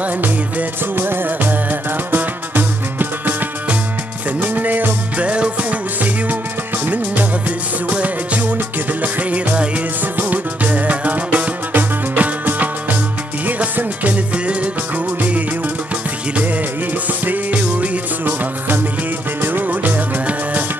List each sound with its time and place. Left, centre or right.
0.0 s music: right
0.9 s music: right